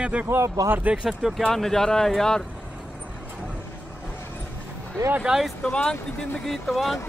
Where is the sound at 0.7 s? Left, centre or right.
Right.